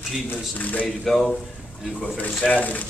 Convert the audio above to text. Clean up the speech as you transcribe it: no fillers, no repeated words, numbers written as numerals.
Achievements and ready to go. And of course, very sad that